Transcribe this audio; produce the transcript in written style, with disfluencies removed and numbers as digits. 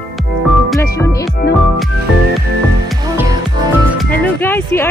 Poblacion East, no? Hello guys, we are